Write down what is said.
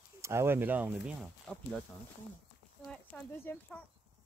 Ah ouais, mais là, on est bien là. Ah, puis là, t'as un champ là. Ouais, c'est un deuxième champ.